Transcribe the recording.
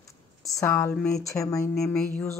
साल में 6 महीने में यूज़।